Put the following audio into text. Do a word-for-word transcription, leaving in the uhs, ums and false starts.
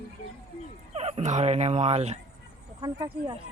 ধরে নে মাল। ওখান কাছেই আছে।